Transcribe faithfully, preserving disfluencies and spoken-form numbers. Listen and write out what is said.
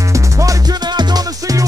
Party crew in the house, I want to see you.